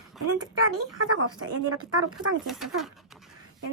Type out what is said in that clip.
얘는 특별히 하자가 없어요. 얘는 이렇게 따로 포장이 되어 있어서.